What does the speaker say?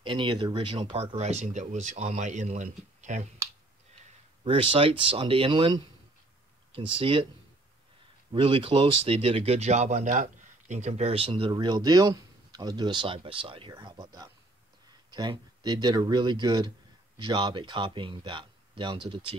any of the original parkerizing that was on my Inland. Okay. Rear sights on the Inland. You can see it really close. They did a good job on that in comparison to the real deal. I'll do a side by side here. How about that? Okay. They did a really good job at copying that down to the T.